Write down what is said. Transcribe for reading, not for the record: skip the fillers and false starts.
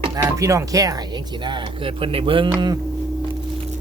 นะพี่น้องแค่ให้เองสินะเกิดเพิ่นได้เบิ่ง